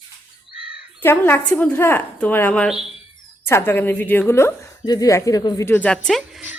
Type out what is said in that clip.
কেমন লাগছে বন্ধুরা তোমার আমার ছাদ বাগানের ভিডিওগুলো? যদিও একই রকম ভিডিও যাচ্ছে।